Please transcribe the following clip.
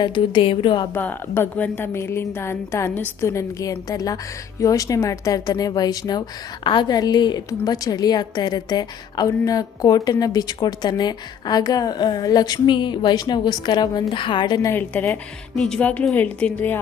ಅದು ದೇವರು ಆ ಭಗವಂತ ಮೇಲಿಂದ ಅಂತ ಅನ್ನಿಸ್ತು ನನಗೆ ಅಂತೆಲ್ಲ ಯೋಚನೆ ಮಾಡ್ತಾ ಇರ್ತಾನೆ ವೈಷ್ಣವ್. ಆಗ ಅಲ್ಲಿ ತುಂಬ ಚಳಿ ಆಗ್ತಾ ಇರುತ್ತೆ. ಅವನ್ನ ಕೋಟನ್ನು ಬಿಚ್ಕೊಡ್ತಾನೆ. ಆಗ ಲಕ್ಷ್ಮಿ ವೈಷ್ಣವ್ಗೋಸ್ಕರ ಒಂದು ಹಾಡನ್ನು ಹೇಳ್ತಾರೆ. ನಿಜವಾಗ್ಲೂ ಹೇಳ್ತೀನಿ ರೀ.